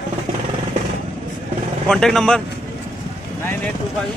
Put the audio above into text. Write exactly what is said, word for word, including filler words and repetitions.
Contact number? Nine eight two five.